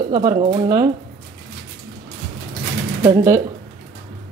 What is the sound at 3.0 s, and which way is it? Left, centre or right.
Speech, centre.